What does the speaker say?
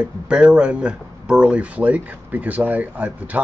McBarron Burley Flake, because I at the